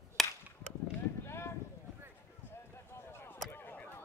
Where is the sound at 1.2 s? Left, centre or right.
Left.